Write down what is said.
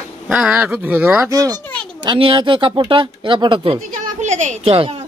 হ্যাঁ হ্যাঁ, একটু ধুয়ে দেওয়া তো। আর নিয়ে আয় তো এই কাপড়টা, এই কাপড়টা তোল। জামা খুলে দে। চল।